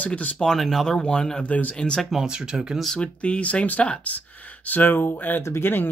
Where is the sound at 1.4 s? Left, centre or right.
Left.